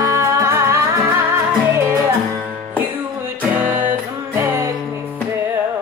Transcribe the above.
Yeah. You just make me feel.